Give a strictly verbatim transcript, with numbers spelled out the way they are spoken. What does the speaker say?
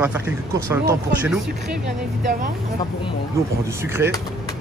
On va faire quelques courses en même temps pour chez nous. Sucré, bien évidemment. Pas pour moi. Nous, on prend du sucré.